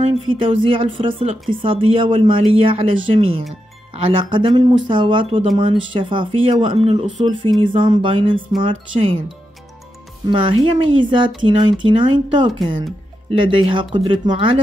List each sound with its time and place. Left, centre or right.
0.0 s speech: right
10.3 s speech: centre